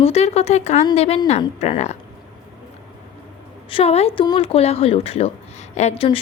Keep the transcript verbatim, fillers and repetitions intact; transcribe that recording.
ভূতের কথায় কান দেবেন না আপনারা। সবাই তুমুল কোলাহল উঠল। একজন।